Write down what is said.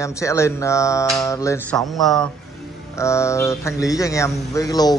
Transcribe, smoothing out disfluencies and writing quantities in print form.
Em sẽ lên sóng thanh lý cho anh em với cái lô.